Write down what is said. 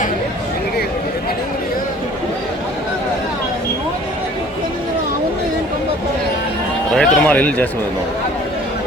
ರೈತರ ಮಾಲ್ ಇಲ್ಲಿ ಜಾಸ್ತಿ ಬರ್ತದೆ ನೋಡಿ.